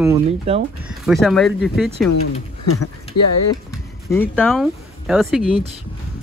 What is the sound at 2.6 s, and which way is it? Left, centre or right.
Speech, left.